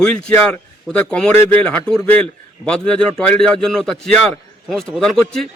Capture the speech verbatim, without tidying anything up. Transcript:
Wheel chair, কোথায় কোমরের bell, হাঁটুর বেল, বাথরুম যাওয়ার জন্য, টয়লেটে যাওয়ার জন্য তার চেয়ার সমস্ত প্রদান করছি।